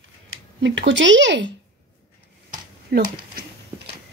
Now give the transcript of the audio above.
मिट्टू को चाहिए? लो।